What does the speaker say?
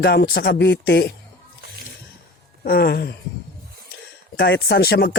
Gamot sa Cavite. Kahit saan siya.